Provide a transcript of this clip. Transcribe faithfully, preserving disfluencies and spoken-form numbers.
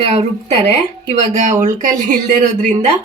ರುಬ್ತಾರೆ. ಇವಾಗ ಒಳ್ಕಲ್ ಇಲ್ಲದೆ ಇರೋದ್ರಿಂದ.